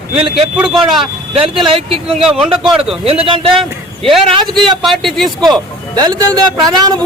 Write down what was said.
వీళ్ళకి ఎప్పుడు కూడా దళితులు ఐక్యంగా ఉండకూడదు. ఎందుకంటే ఏ రాజకీయ పార్టీ తీసుకో దళితులదే ప్రధాన.